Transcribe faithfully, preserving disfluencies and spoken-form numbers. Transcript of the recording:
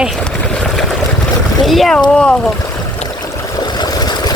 ઓહો.